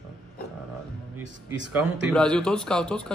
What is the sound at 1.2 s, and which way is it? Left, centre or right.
Speech, right.